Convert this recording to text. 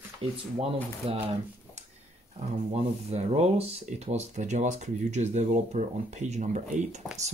It's one of the roles. It was the JavaScript Vue.js developer on page number 8.